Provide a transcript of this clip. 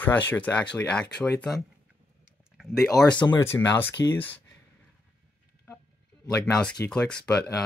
pressure to actually actuate them. They are similar to mouse keys, like mouse key clicks, but